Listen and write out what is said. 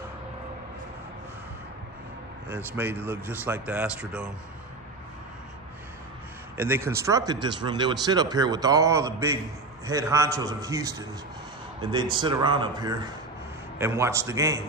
And it's made to look just like the Astrodome. And they constructed this room. They would sit up here with all the big head honchos of Houston, and they'd sit around up here and watch the game.